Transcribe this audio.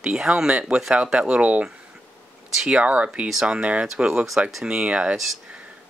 The helmet without that little tiara piece on there. That's what it looks like to me.